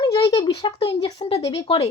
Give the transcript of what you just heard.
জয়ীকে বিষাক্ত ইঞ্জেকশনটা দেবে করে।